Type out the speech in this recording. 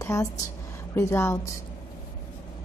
Test results.